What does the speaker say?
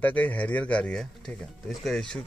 टाटा की हैरियर गाड़ी है, ठीक है। तो इसका इश्यू।